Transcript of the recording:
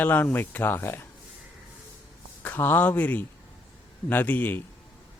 மேலாண்மைக்காக காவிரி நதியை.